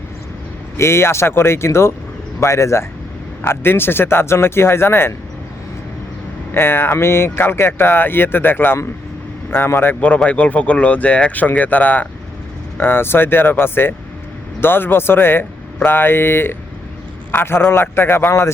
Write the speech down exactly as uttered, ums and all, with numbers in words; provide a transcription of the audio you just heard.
এই আশা করেই কিন্তু বাইরে যায়। আর দিন শেষে তার জন্য কি হয় জানেন? আমি কালকে একটা ইয়েতে দেখলাম, আমার এক বড় ভাই গল্প করলো যে একসঙ্গে তারা সৌদি আরব আছে, দশ বছরে প্রায় আঠারো লাখ টাকা বাংলাদেশ।